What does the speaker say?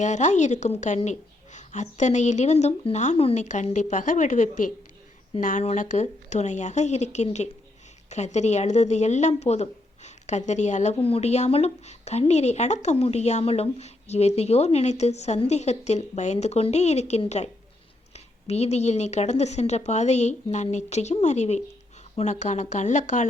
தயாராயிருக்கும் கண்ணீர் அத்தனையிலிருந்தும் நான் உன்னை கண்டிப்பாக விடுவிப்பேன். நான் உனக்கு துணையாக இருக்கின்றேன். கதறி அழுதது எல்லாம் போதும். கதறி அளவும் முடியாமலும் கண்ணீரை அடக்க முடியாமலும் எதையோ நினைத்து சந்தேகத்தில் பயந்து கொண்டே இருக்கின்றாய். வீதியில் நீ கடந்து சென்ற பாதையை நான் நிச்சயம் அறிவேன். உனக்கான நல்ல காலம்.